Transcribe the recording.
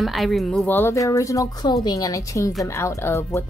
I remove all of their original clothing and I change them out of what